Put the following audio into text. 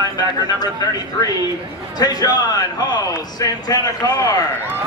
Linebacker number 33, Tejan Hall Santana Carr.